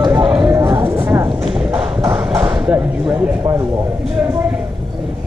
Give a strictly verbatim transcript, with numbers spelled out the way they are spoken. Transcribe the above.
That dreaded spider wall.